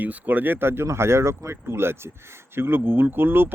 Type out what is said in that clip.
Use করা যায়, তার জন্য হাজার রকমের টুল আছে, সেগুলো গুগল করলেও।